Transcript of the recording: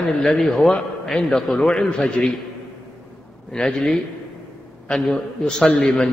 الذي هو عند طلوع الفجر، من أجل أن يصلي من.